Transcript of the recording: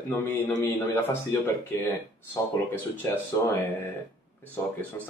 Non mi dà fastidio perché so quello che è successo e so che sono stato.